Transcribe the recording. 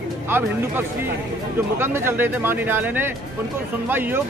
अब हिंदू पक्ष की जो मुकदमे चल रहे थे माननीय न्यायालय ने उनको सुनवाई योग्य।